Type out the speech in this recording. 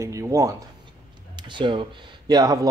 You want. So yeah, I have a lot.